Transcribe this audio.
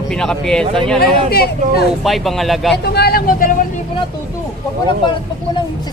Pinakapiyesa niya, no? 2.5 ang halaga. Ito nga lang, oh, 2,000 na, 2-2. Wag mo lang.